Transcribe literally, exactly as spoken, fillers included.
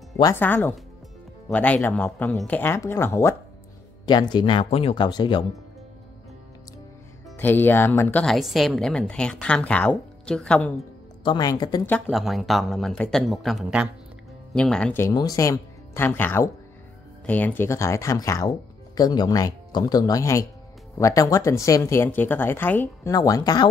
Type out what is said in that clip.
Quá xá luôn. Và đây là một trong những cái app rất là hữu ích cho anh chị nào có nhu cầu sử dụng. Thì mình có thể xem để mình tham khảo, chứ không có mang cái tính chất là hoàn toàn là mình phải tin một trăm phần trăm. Nhưng mà anh chị muốn xem tham khảo thì anh chị có thể tham khảo cái ứng dụng này cũng tương đối hay. Và trong quá trình xem thì anh chị có thể thấy nó quảng cáo.